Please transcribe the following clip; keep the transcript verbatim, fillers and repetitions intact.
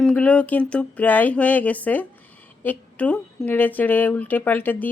ডিমগুলো কিন্তু প্রায় হয়ে গেছে, একটু নেড়ে চেড়ে উল্টে পাল্টে দিয়ে।